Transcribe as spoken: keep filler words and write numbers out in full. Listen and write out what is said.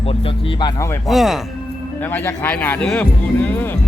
บนเจ้าที่บ้านเขาไปพอ เออ แต่ว่าจะขายหนาเด้อปูเด้อ